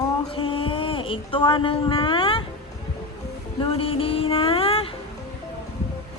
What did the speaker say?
อเค อีกตัวหนึ่งนะ ดูดีๆนะ